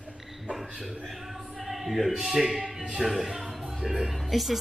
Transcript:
You gotta show that. You gotta shake and show that. Show that. This is.